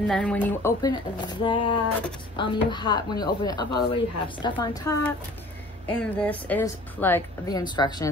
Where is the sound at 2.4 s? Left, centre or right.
Centre.